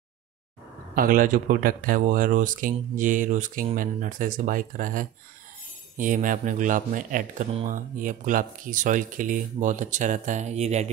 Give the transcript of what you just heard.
अगला जो प्रोडक्ट है वो है रोज़ किंग। ये रोज़ किंग मैंने नर्सरी से बाई करा है। ये मैं अपने गुलाब में ऐड करूँगा। ये गुलाब की सॉइल के लिए बहुत अच्छा रहता है। ये रेडी।